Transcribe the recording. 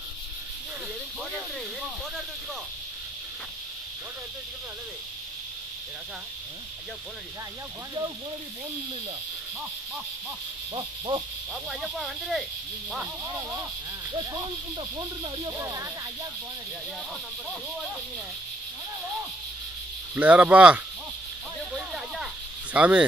பிள்ளையாரப்பா சாமி.